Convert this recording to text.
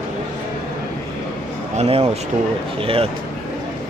A ne možeš tu ući, jebote.